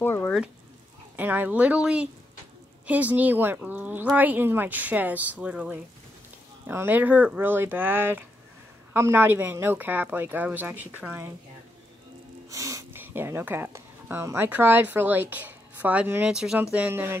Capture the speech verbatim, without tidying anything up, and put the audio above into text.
Forward, and I literally, his knee went right into my chest, literally. Um, it hurt really bad. I'm not even, no cap, like, I was actually crying. Yeah, no cap. Um, I cried for like five minutes or something, then I